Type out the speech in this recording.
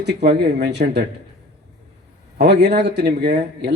ಸಾಂಕೇತಿಕವಾಗಿ I mention that. ಅವಾಗ ಏನಾಗುತ್ತೆ ನಿಮಗೆ?